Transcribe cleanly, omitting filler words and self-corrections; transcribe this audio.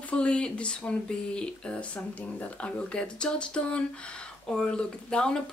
Hopefully this won't be something that I will get judged on or looked down upon.